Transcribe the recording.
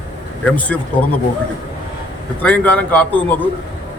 MCF തുറന്ന് പ്രവർത്തിക്കുന്നത്. ഇത്രയും കാലം കാത്തു നിന്നത്.